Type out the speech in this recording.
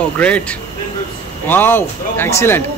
Great, wow, excellent.